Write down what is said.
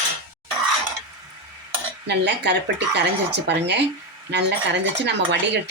நல்லா கருப்பட்டி கரைஞ்சிருச்சு பாருங்கள். நல்லா கரைஞ்சிருச்சு. நம்ம வடிகட்டி.